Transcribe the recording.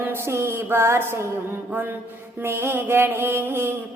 ശീപാർശയും ഒന്നേകണേ.